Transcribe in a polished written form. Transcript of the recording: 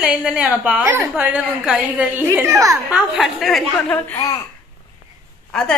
Line തന്നെയാണോ? പാലും പഴവും കൈകളിൽ ആ പാട്ടിന്റെ കാര്യം പറഞ്ഞ. അത്.